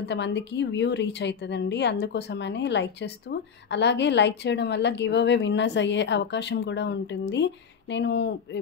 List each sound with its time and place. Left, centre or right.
0.1 s a woman's voice: left